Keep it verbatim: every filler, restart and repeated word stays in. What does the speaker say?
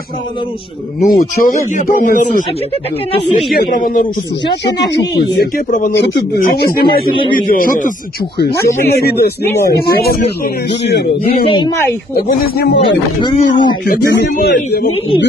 Правонарушення. Ну, человек Яке дал мне правонарушення? А чого ти таке Яке наглієш? правонарушення? Що ти наглієш? Яке правонарушення? Що ти Що ви знімаєте на відео? Що ти чухаєш? Що ви на відео знімаєте? Я вам повторюю ще раз. Не займай. Так ви не знімаєте. Бери руки. Так ви знімаєте, я вам